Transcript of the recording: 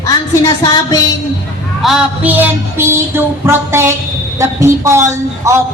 Ang sinasabing PNP to protect the people of